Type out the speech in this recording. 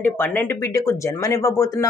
పండంటి బిడ్డకు జన్మనివ్వబోతున్నావు.